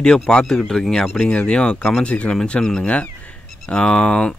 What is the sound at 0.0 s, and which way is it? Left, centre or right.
Speech, centre.